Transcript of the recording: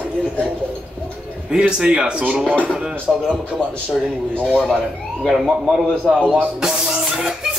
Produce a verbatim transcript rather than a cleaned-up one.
He just said you got soda water for that? It's all good. I'm gonna come out the shirt anyways. Don't worry about it. We gotta muddle this uh, watermelon.